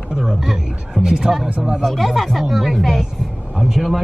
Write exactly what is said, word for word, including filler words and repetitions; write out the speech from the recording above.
Weather update from the She's talking to somebody about. She does have something on her face. I'm Channel nine.